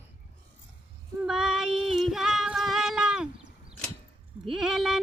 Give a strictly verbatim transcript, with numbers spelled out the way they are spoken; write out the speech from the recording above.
By गावाला गेला.